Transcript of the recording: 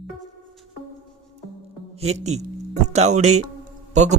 હેતી ઉતાવળે પગ.